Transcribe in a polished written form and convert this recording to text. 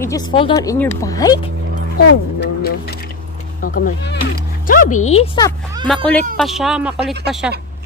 You just fall down in your bike? Oh, no. Oh, come on. Toby, stop. Makulit pa siya, makulit pa siya.